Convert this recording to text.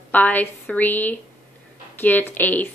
Buy 3, get a